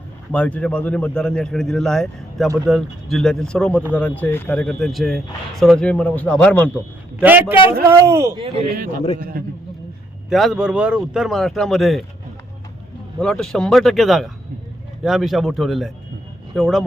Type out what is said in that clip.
महायुतीच्या बाजूने मतदारांनी या ठिकाणी दिलेला आहे. त्याबद्दल जिल्ह्यातील सर्व मतदारांचे, कार्यकर्त्यांचे, सर्वांचे मी मनापासून आभार मानतो. त्याचबरोबर उत्तर महाराष्ट्रामध्ये मला वाटतं 100% जागा या आम्ही शाबूत ठेवलेल्या आहेत. एवढा.